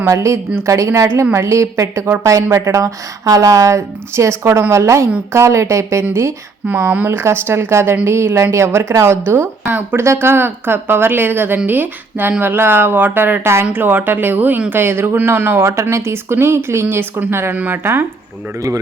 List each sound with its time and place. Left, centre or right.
0.1 s speech: right
6.9 s speech: right
7.2 s speech: right
13.4 s speech: right
15.6 s speech: right